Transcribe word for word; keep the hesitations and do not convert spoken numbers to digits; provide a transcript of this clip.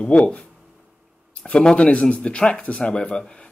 Woolf. For modernism's detractors, however,